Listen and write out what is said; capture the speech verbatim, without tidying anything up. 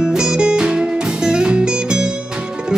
(no speech)